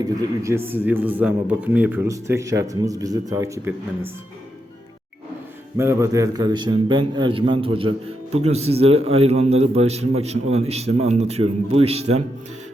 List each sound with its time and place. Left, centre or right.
0.0 s a man's voice: centre
5.7 s a man's voice: centre